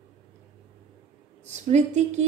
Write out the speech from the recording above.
स्मृति की।